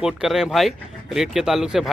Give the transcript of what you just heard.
Coat कर रहे हैं भाई। रेट के ताल्लुक से।